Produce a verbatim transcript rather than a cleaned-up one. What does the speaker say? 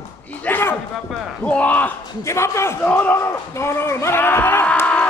ギブアップ。うわ。ギブアップ。ノーノーノーノーノー、まだまだまだ。